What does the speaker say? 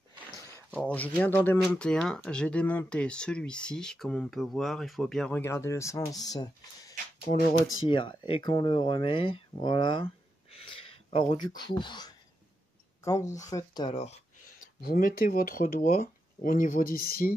Alors je viens d'en démonter un, j'ai démonté celui-ci, comme on peut voir, il faut bien regarder le sens qu'on le retire et qu'on le remet, voilà. Alors du coup, quand vous faites alors, vous mettez votre doigt au niveau d'ici.